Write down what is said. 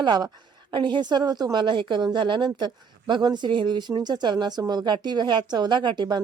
लावा. आणि हे सर्व तुम्हाला हे करून झाल्यानंतर भगवान श्री हरिविष्णूंच्या चरणासमोर गाठी, ह्या 14 गाठी बांधून.